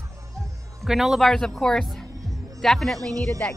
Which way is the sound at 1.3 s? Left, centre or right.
Centre.